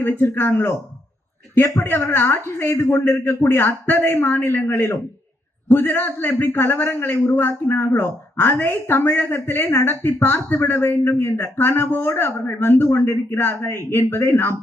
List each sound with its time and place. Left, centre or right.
0.0 s a man's voice: left